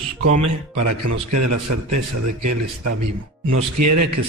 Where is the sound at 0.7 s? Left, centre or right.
Right.